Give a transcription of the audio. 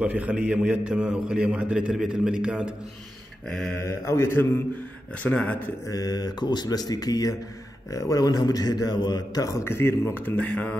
في خلية ميتمة أو خلية معدة لتربية الملكات، أو يتم صناعة كؤوس بلاستيكية، ولو أنها مجهدة وتأخذ كثير من وقت النحال.